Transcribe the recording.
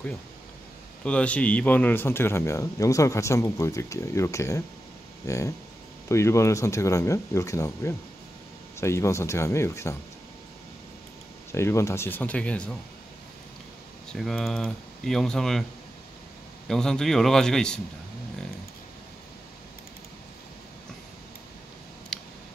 또다시 2번을 선택을 하면 영상을 같이 한번 보여드릴게요. 이렇게, 예. 또 1번을 선택을 하면 이렇게 나오고요. 자, 2번 선택하면 이렇게 나옵니다. 자, 1번 다시 선택해서 제가 이 영상들이 여러 가지가 있습니다. 예.